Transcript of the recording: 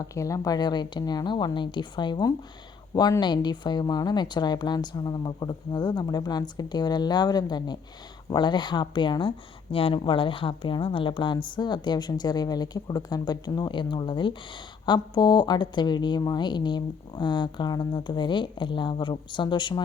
ബാക്കിയെല്ലാം പഴയ റേറ്റ് തന്നെയാണ്. 195-ഉം 195-ഉമാണ്. മെച്ചറായ പ്ലാന്റ്സാണ് നമ്മൾ കൊടുക്കുന്നത്. നമ്മുടെ പ്ലാന്റ്സ് കിട്ടിയവരെല്ലാവരും തന്നെ വളരെ ഹാപ്പിയാണ്. ഞാനും വളരെ ഹാപ്പിയാണ്. നല്ല പ്ലാന്റ്സ് അത്യാവശ്യം ചെറിയ വിലയ്ക്ക് കൊടുക്കാൻ പറ്റുന്നു എന്നുള്ളതിൽ. അപ്പോൾ അടുത്ത വീഡിയോയുമായി ഇനിയും കാണുന്നത് വരെ എല്ലാവരും സന്തോഷമായി.